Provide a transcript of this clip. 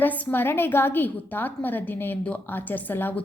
ಸ್ಮರಣೆಗಾಗಿ ಹುತಾತ್ಮರ ದಿನ ಎಂದು ಆಚರಿಸಲಾಗುತ್ತದೆ.